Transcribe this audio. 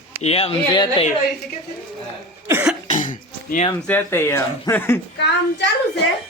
એમ છે તે, એમ છે તે એમ. કામ ચાલુ છે.